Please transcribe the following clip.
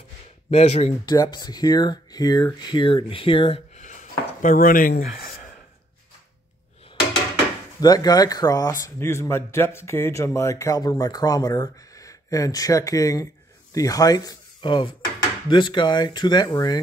Measuring depth here, here, here, and here by running that guy across and using my depth gauge on my caliper micrometer and checking the height of this guy to that ring.